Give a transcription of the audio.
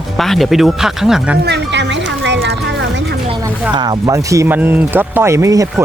ป่ะเดี๋ยวไปดูผักข้างหลังกัน มันจะไม่ทำอะไรเราถ้าเราไม่ทำอะไรมันก็ บางทีมันก็ต่อยไม่มีเหตุผล